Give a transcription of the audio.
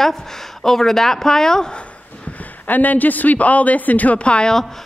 Over to that pile, and then just sweep all this into a pile.